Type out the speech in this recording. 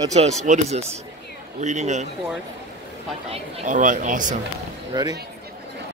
That's us. What is this? We're eating a... Pork hot dog. All right, awesome. Ready?